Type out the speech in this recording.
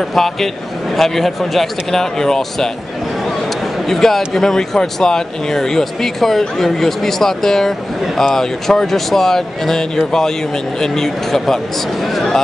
Pocket, have your headphone jack sticking out, you're all set. You've got your memory card slot and your USB card, your USB slot there, your charger slot, and then your volume and mute buttons.